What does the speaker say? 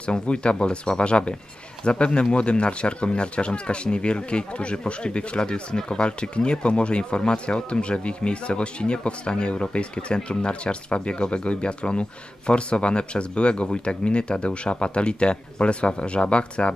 Wójta Bolesława Żaby. Zapewne młodym narciarkom i narciarzom z Kasiny Wielkiej, którzy poszliby w ślady Justyny Kowalczyk, nie pomoże informacja o tym, że w ich miejscowości nie powstanie Europejskie Centrum Narciarstwa Biegowego i Biatlonu forsowane przez byłego wójta gminy Tadeusza Patalitę. Bolesław Żaba chce,